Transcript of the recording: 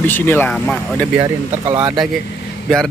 Di sini lama, udah biarin, ntar kalau ada ge biar.